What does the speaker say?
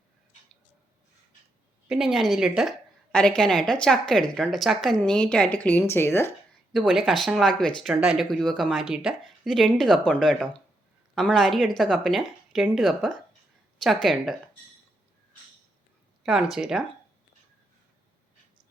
പിന്നെ ഞാനിതിലിട്ട് അരയ്ക്കാനായിട്ട് ചക്ക എടുത്തിട്ടുണ്ട്. ചക്ക നീറ്റായിട്ട് ക്ലീൻ ചെയ്ത് ഇതുപോലെ കഷ്ണങ്ങളാക്കി വെച്ചിട്ടുണ്ട്. അതിന്റെ കുരുവൊക്കെ മാറ്റിയിട്ട്. ഇത് 2 കപ്പുണ്ട് കേട്ടോ. നമ്മൾ അരി എടുത്ത കപ്പിന് 2 കപ്പ് ചക്കയുണ്ട്. കാണിച്ചു തരാം.